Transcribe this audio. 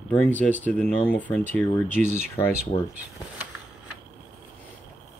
Brings us to the normal frontier where Jesus Christ works.